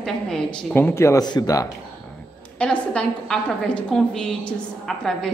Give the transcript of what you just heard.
Internet. Como que ela se dá? Ela se dá através de convites, através